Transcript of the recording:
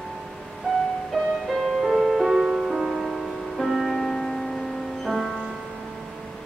(no speech)